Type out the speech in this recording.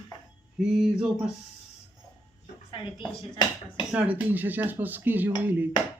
ही जवळपास 350च्या आसपास. 350च्या आसपास केजी होईल ही.